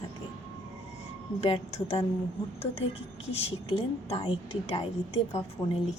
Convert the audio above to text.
থাকে। ব্যর্থতার মুহূর্ত থেকে কী শিখলেন তা একটি ডায়েরিতে বা ফোনে লিখে।